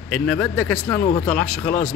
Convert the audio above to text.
النبات ده كسلان وما طلعش خلاص.